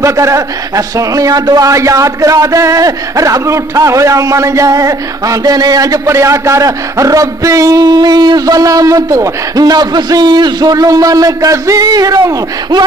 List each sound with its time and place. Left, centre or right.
0.0 s a man's voice: right
1.7 s a man's voice: right